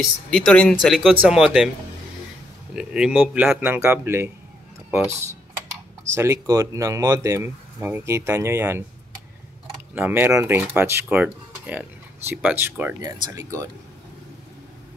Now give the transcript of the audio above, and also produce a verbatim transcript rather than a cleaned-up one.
Dito rin sa likod sa modem, remove lahat ng kable. Tapos sa likod ng modem, makikita nyo yan na meron ring patch cord. Yan, si patch cord yan sa likod.